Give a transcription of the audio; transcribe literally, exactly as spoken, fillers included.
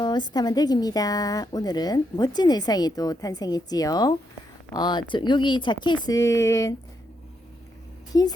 스타 만들기입니다. 오늘은 멋진 의상이 또 탄생했지요. 어, 저, 여기 자켓은 흰.